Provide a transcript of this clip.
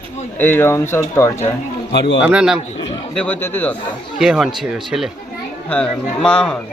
এইরকম সব টর্চার। আপনার নাম কি? দেবজ্যোতি দত্ত। কে হন ছেলে? হ্যাঁ, মা হন।